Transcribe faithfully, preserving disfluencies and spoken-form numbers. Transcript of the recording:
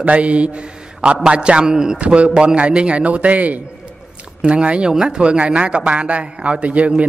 ដីអត់បាច់ចាំធ្វើបុណ្យថ្ងៃនេះថ្ងៃនោះទេហ្នឹងហើយញោមណាធ្វើថ្ងៃណាក៏បានដែរឲ្យតែយើងមាន។